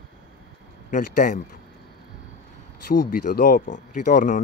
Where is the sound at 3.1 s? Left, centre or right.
Left.